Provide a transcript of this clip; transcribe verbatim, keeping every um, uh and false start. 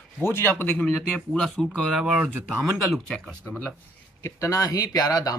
वो चीज आपको देखने मिल जाती है। पूरा सूट कवर हुआ और जो दामन का लुक चेक कर सकते हो, मतलब कितना ही प्यारा दामन।